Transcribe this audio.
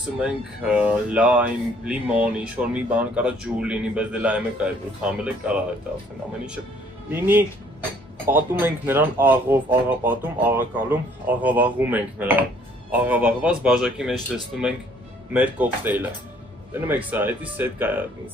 Լցնում ենք լայմ, լիմոն, ինչ որ մի բան, կարա ջուր լինի, բայց դե լայմը կա, որ քամել է, կարա այդ արդեն ամեն ինչը լինի։ Պատում ենք նրան աղով, աղապատում, աղակալում, աղավաղում ենք նրան։ Աղավաղված բաժակի մեջ լցնում ենք մեր կոկտեյլը։ Տենում եք սա, էդի սետկա է։